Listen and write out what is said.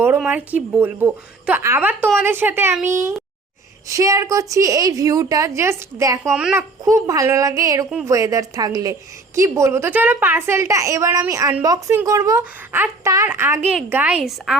গরম আর কি বলবো। তো আবার তোমাদের সাথে আমি শেয়ার করছি এই ভিউটা, জাস্ট দেখো, আমার না খুব ভালো লাগে এরকম ওয়েদার থাকলে, কি বলবো। তো চলো পার্সেলটা এবার আমি আনবক্সিং করব। আর তার আগে গাইস,